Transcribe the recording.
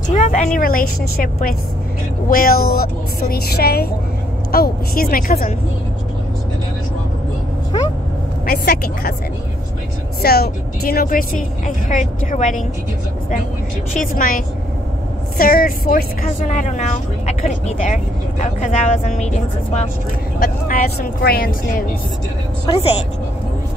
Do you have any relationship with Will Felice? Oh, he's my cousin. Huh? My second cousin. So, do you know Gracie? I heard her wedding was then. She's my third, fourth cousin. I don't know. I couldn't be there because I was in meetings as well. But I have some grand news. What is it?